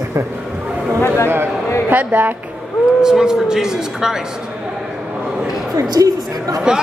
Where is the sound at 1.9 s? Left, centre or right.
Right.